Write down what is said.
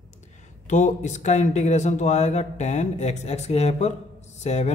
तो इसका इंटीग्रेशन तो आएगा tan x, x की जगह पर 7।